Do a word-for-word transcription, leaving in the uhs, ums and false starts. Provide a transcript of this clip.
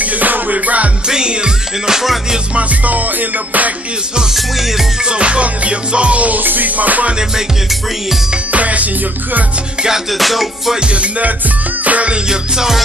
You know we riding Benz. In the front is my star, in the back is her twins. So fuck your balls, beat my money making friends. Crashing your cuts, got the dope for your nuts, curling your toes.